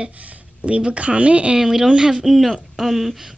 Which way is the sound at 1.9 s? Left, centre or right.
Right.